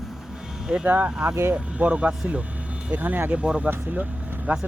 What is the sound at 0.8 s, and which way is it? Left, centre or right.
Speech, right.